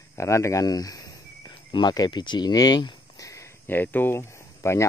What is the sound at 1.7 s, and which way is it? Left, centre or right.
Speech, left.